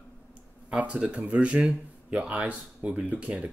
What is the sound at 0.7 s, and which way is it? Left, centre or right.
Speech, centre.